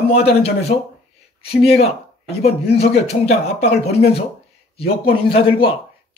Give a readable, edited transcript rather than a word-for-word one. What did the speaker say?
난무하다는 점에서 추미애가 이번 윤석열 총장 압박을 벌이면서 여권 인사들과